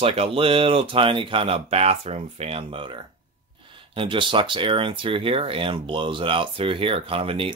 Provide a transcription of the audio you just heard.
It's like a little tiny kind of bathroom fan motor. And it just sucks air in through here and blows it out through here. Kind of a neat